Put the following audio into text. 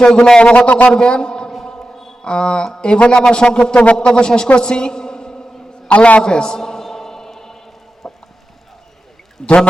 বিষয়গুলো অবগত করবেন। এই বলে আমার সংক্ষিপ্ত বক্তব্য শেষ করছি। আল্লাহ হাফেজ। ধন্যবাদ।